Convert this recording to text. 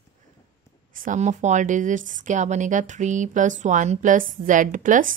Sum of all digits क्या बनेगा? 3 plus 1 plus z plus।